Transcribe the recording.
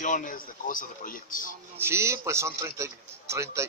De cosas, de proyectos. Sí, pues son 30,